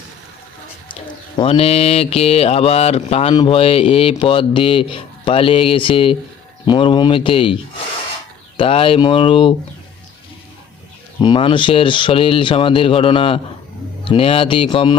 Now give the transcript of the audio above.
অনেকে আবার প্রাণ ভয়ে এই পথ দিয়ে পালিয়ে গেছে মরুভূমিতেই। তাই মরু মানুষের সলিল সমাধির ঘটনা নেহাতই কম।